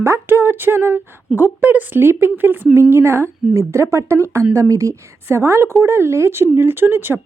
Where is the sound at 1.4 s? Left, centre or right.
Right.